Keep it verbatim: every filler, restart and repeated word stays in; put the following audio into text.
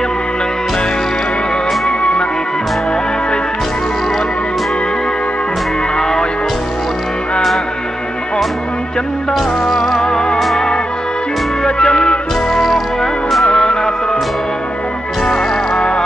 មនឹងនៅថ្នាក់ថ្នមស្រីស្ងួន មិនឲ្យអូនអាងអន់ចិន្តា ជឿចិនជួងណាស្រង។